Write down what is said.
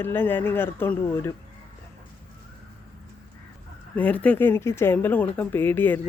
എല്ലാം ഞാനിങ്ങ് അറുത്തോണ്ട് പോരും. നേരത്തെയൊക്കെ എനിക്ക് ചേമ്പല കൊടുക്കാൻ പേടിയായിരുന്നു.